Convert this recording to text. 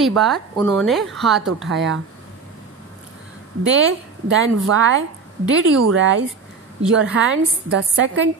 बार उन्होंने हाथ उठाया। They, then why did you raise your hands the second